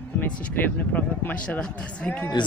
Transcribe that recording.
Também se inscreve na prova que mais se adapta à sua equipa.